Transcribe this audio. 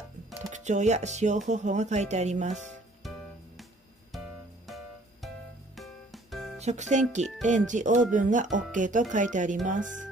特徴や使用方法が書いてあります。食洗機、レンジ、オーブンが OK と書いてあります。